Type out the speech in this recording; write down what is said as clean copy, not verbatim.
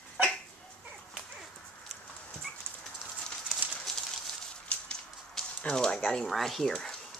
Oh, I got him right here.